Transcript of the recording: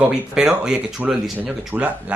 COVID. Pero, oye, qué chulo el diseño, qué chula la